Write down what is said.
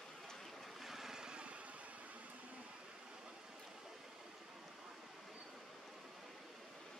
(no speech)